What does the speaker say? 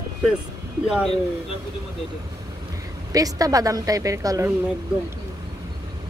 পেস্তা বাদাম টাইপের কালার। একদম।